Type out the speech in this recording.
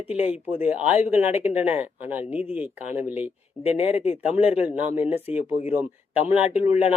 இப்போது ஆய்வுகள் நடக்கின்றன, ஆனால் நீதியை காணவில்லை. இந்த நேரத்தில் தமிழர்கள் நாம் என்ன செய்ய போகிறோம்? தமிழ்நாட்டில் உள்ள